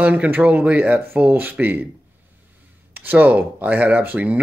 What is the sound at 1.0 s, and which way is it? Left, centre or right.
Speech, right.